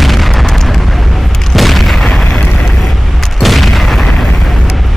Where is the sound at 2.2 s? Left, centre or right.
Centre.